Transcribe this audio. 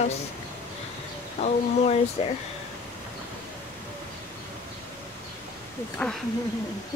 How more is there?